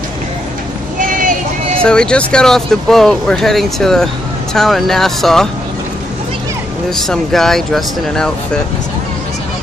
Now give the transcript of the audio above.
So we just got off the boat. We're heading to the town of Nassau. There's some guy dressed in an outfit.